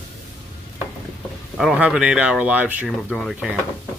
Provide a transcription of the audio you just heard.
I don't have an 8-hour live stream of doing a cam.